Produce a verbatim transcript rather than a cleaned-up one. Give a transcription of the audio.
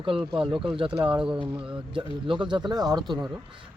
Local local జతలే ఆడ local జతలే ఆడుతున్నారు.